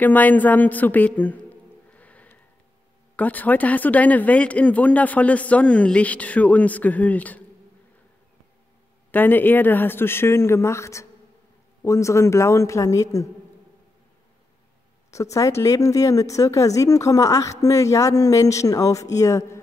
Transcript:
Gemeinsam zu beten. Gott, heute hast du deine Welt in wundervolles Sonnenlicht für uns gehüllt. Deine Erde hast du schön gemacht, unseren blauen Planeten. Zurzeit leben wir mit circa 7,8 Milliarden Menschen auf ihr.